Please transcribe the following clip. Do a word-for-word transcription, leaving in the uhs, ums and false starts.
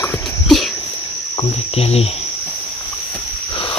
Cũng được tiền đi.